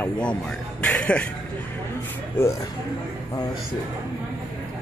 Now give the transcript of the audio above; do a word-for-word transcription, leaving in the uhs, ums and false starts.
At Walmart. Ugh. Uh, let's see.